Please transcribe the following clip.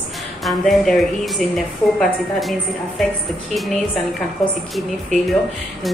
And then there is a nephropathy, that means it affects the kidneys and it can cause a kidney failure.